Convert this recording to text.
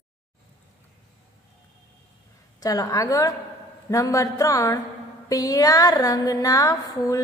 ચાલો આગળ નંબર 3, પીળા રંગના ફૂલ.